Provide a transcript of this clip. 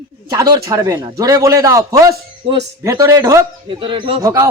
চাদর ছাড়বে না। জোরে বলে দাও, ফোস। ফোস। ভেতরে ঢোক। ভেতরে ঢোক। ঢোকাও।